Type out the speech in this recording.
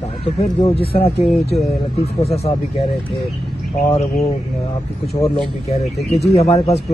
तो फिर जो जिस तरह के लतीफ़ खोसा साहब भी कह रहे थे और वो आपके कुछ और लोग भी कह रहे थे कि जी हमारे पास।